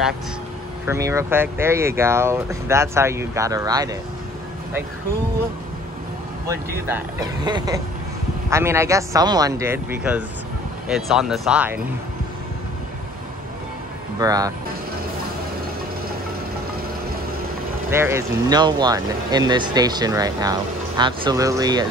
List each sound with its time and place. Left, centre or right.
0.8 s speech: centre
6.9 s speech: centre
14.2 s speech: centre
17.8 s speech: centre